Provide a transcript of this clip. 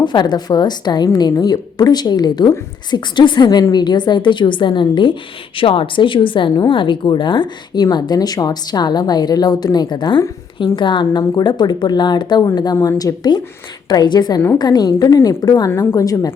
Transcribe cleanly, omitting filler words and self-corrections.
For the first time నేను ఎప్పుడూ చేయలేదు. 6 to 7 videos అయితే చూశానండి. షార్ట్సే చూశాను, అవి కూడా ఈ మధ్యన షార్ట్స్ చాలా వైరల్ అవుతున్నాయి కదా. ఇంకా అన్నం కూడా పొడి పొడిలాడుతూ వండుదాము అని చెప్పి ట్రై చేశాను. కానీ ఏంటో నేను ఎప్పుడూ అన్నం కొంచెం